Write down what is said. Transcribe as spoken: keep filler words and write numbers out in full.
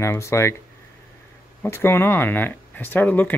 I was like, what's going on? And I, I started looking.